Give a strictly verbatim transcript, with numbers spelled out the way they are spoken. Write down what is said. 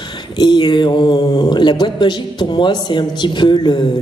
Et on, la boîte magique, pour moi, c'est un petit peu le,